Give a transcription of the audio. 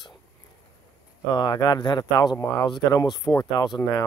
I got it at 1,000 miles. It's got almost 4,000 now.